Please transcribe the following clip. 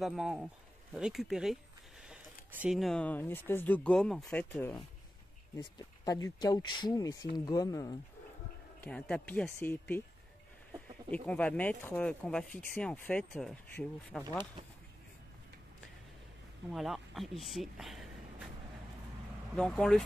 Va m'en récupérer. C'est une espèce de gomme en fait, pas du caoutchouc, mais c'est une gomme qui a un tapis assez épais et qu'on va mettre, qu'on va fixer en fait. Je vais vous faire voir. Voilà, ici. Donc on le